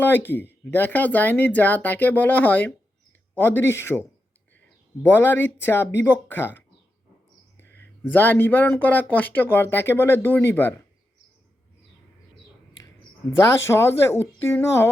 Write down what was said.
হয় কি? দেখা যায়নি যা, তাকে বলা হয় অদৃশ্য। বলার ইচ্ছা বিবক্ষা। যা নিবারণ করা কষ্টকর তাকে বলে দুর্নিবার। যা সহজে উত্তীর্ণ হওয়া।